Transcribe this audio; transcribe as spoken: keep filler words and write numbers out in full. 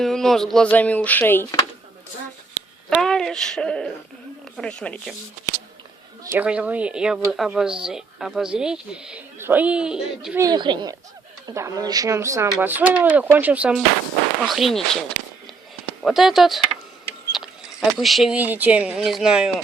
Нос глазами ушей. Дальше. Короче, смотрите. Я хотел бы, я бы обозреть, обозреть свои две охренеть. Да, мы начнем с самого отстойного, закончим самым охренительным. Вот этот, как вы еще видите, не знаю.